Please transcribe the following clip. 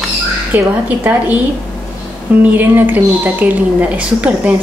Que vas a quitar y miren la cremita, qué linda, es súper densa.